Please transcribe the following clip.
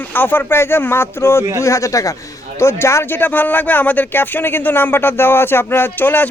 Offer প্রাইসে মাত্র 2000 টাকা। তো যার যেটা ভালো লাগবে আমাদের ক্যাপশনে কিন্তু নাম্বারটা দেওয়া আছে, আপনারা চলে আসবেন।